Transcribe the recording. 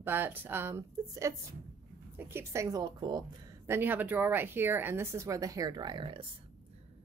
But it keeps things a little cool. Then you have a drawer right here, and this is where the hair dryer is.